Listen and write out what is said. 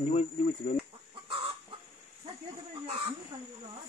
因为这边。